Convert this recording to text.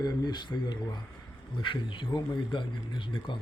Міста й орла, лише з його майданів не зникали.